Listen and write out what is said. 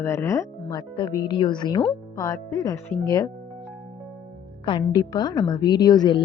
வர மற்ற வீடியோஸையும் பார்த்து ரசிங்க. கண்டிப்பாக நம்ம வீடியோஸ்.